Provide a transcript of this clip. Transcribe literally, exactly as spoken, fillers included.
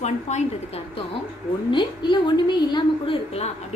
One பாயிண்ட்றதுக்கு அர்த்தம் ஒன்று இல்லை ஒன்றுமே இல்லாமல் கூட இருக்கலாம்.